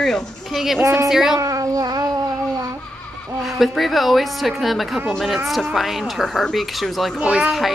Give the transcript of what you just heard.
Cereal. Can you get me some cereal? With Breva, it always took them a couple minutes to find her heartbeat because she was like always hiding.